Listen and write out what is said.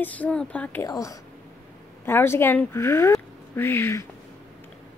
Little pocket. Oh. Powers again.